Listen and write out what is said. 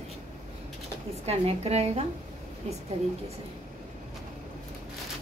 इसका नेक रहेगा इस तरीके से।